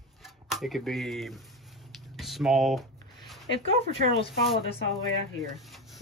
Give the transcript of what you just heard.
It could be small. If gopher turtles followed us all the way out here.